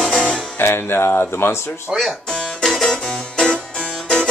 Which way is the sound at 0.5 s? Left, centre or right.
Left.